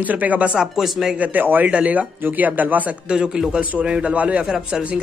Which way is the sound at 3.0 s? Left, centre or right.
Centre.